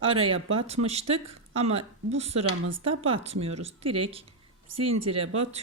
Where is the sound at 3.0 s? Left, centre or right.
Centre.